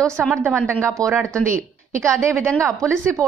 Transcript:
సమర్థవంతంగా పోరాడుతుంది. ఇక అదే విధంగా పులిసి.